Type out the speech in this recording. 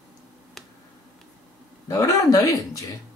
La verdad anda bien, che.